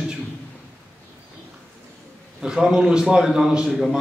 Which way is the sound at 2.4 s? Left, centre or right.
Centre.